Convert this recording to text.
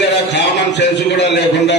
Common sense కూడా లేకుండా.